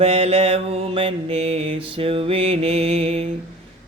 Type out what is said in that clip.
ബലവുമെന്നേശുവിനെ.